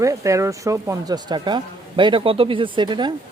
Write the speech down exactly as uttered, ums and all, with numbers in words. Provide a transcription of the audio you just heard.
তেরোশো পঞ্চাশ টাকা। ভাই, এটা কত পিসের সেট এটা?